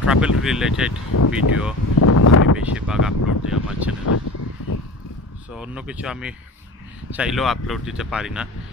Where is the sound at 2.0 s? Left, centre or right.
Left.